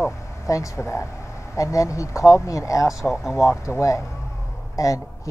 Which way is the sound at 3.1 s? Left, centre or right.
Centre.